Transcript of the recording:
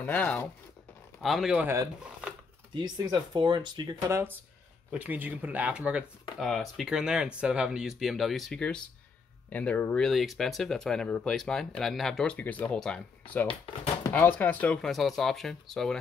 Now, I'm going to go ahead. These things have 4-inch speaker cutouts, which means you can put an aftermarket speaker in there instead of having to use BMW speakers. And they're really expensive. That's why I never replaced mine. And I didn't have door speakers the whole time. So I was kind of stoked when I saw this option. So I went